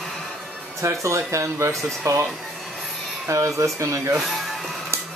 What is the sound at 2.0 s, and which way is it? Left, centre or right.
Speech, right.